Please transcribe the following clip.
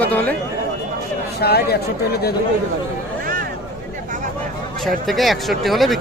কত হলে? 60 61 হলে দিয়ে দেবো। 60 থেকে 61 হলে।